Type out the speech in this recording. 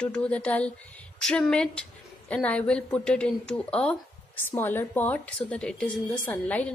to do, that I'll trim it and I will put it into a smaller pot so that it is in the sunlight.